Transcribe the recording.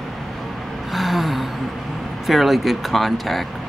Fairly good contact.